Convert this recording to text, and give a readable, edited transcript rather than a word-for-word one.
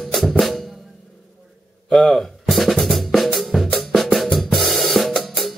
Oh.